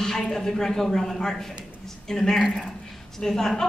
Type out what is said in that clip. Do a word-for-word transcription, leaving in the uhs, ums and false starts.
Height of the Greco-Roman art phase in America. So they thought, oh,